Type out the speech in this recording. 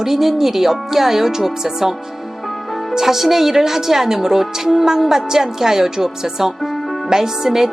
버리는 일이 없게 하여 주옵소서. 자신의 일을 하지 않으므로 책망받지 않게 하여 주옵소서. 말씀의